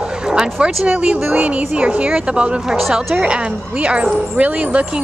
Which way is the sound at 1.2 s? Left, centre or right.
Right.